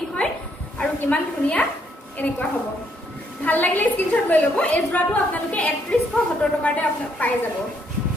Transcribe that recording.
হয় আৰু কিমান ধুনীয়া এনেকুৱা হ'ব। ভাল লাগিলে স্ক্ৰীনশ্বট লৈ ল'ব। এই যোৰাটো আপোনালোকে 3170 টকাতে পাই যাব।